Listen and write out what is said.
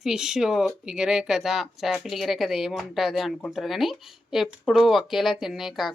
Fish ఇగరే కదా, చేపలు ఇగరే కదా ఏముంటుంది అనుకుంటారు. కానీ ఎప్పుడూ ఒకేలా తిన్నే కాకుండా.